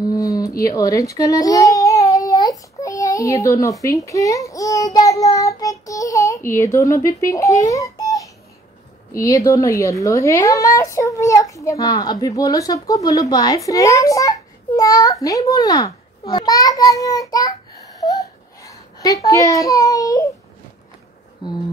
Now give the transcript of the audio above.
ये orange colour है, ये दोनों पिंक है, ये दोनों पिंक है, ये दोनों भी पिंक है, ये दोनों येलो है। हाँ अभी बोलो सबको, बोलो बाय फ्रेंड्स। नहीं बोलना। Take care.